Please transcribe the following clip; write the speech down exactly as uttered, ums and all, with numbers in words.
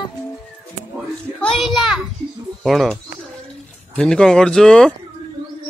କ'ଣ ନିନି, କ'ଣ କରୁଛୁ?